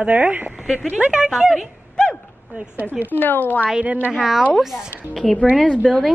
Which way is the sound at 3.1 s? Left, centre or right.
Left.